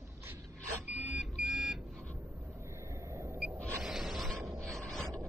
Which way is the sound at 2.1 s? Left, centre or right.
Right.